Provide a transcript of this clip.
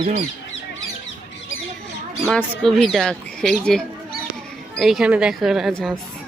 মাসকভি ডাক, এই যে এইখানে দেখো রাজহাঁস।